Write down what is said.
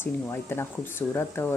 नहीं हुआ, इतना खूबसूरत। और।